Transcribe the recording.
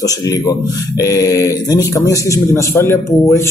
Σε λίγο. Δεν έχει καμία σχέση με την ασφάλεια που έχει.